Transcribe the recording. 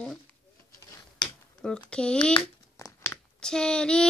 롤케이크, 체리.